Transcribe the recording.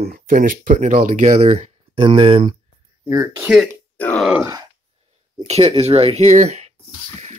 Finish putting it all together, and then your kit, the kit is right here.